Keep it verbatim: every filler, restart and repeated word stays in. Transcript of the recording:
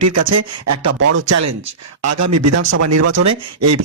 কাছে একটা বড় চ্যালেঞ্জ। আগামী বিধানসভা নির্বাচনে এই।